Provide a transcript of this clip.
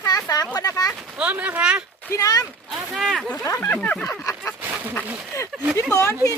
ค่ะสามคนนะคะ พร้อมนะคะ พี่น้ เอาค่ะ ำพี่ฝนพี่